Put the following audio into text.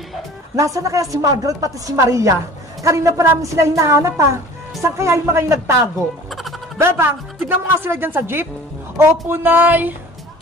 Nasaan na kaya si Margaret pati si Maria? Kanina pa namin sila hinahanap ha. Saan kaya yung mga yung nagtago? Bebang, tignan mo nga sila dyan sa jeep. Opo, Nay.